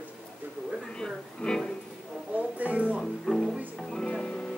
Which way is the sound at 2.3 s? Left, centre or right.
Right.